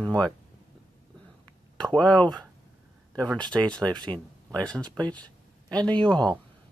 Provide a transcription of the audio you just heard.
What, 12 different states that I've seen license plates and a U-Haul.